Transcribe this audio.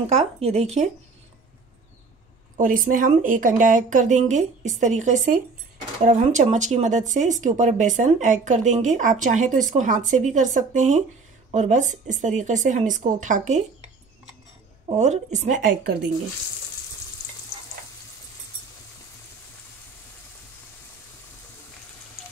का, ये देखिए। और इसमें हम एक अंडा ऐड कर देंगे इस तरीके से। और अब हम चम्मच की मदद से इसके ऊपर बेसन ऐड कर देंगे। आप चाहें तो इसको हाथ से भी कर सकते हैं। और बस इस तरीके से हम इसको उठा के और इसमें ऐड कर देंगे।